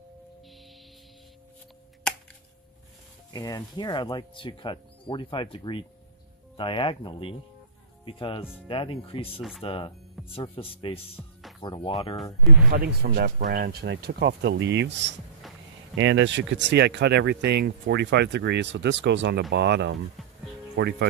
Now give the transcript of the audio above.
And here I like to cut 45 degree diagonally because that increases the surface space for the water. Two cuttings from that branch, and I took off the leaves. And as you could see, I cut everything 45 degrees, so this goes on the bottom, 45.